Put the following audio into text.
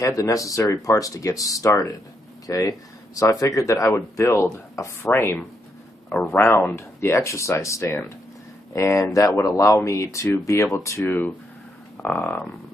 Had the necessary parts to get started, okay? So I figured that I would build a frame around the exercise stand, and that would allow me to be able to